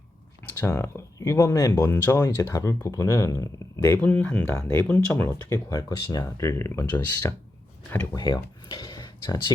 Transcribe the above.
자, 이번에 먼저 이제 다룰 부분은 내분한다. 내분점을 어떻게 구할 것이냐를 먼저 시작하려고 해요. 자,